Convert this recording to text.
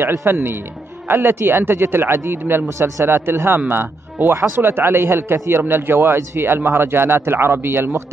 الفني التي أنتجت العديد من المسلسلات الهامة وحصلت عليها الكثير من الجوائز في المهرجانات العربية المختلفة.